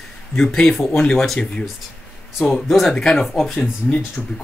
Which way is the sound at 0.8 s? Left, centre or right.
Centre.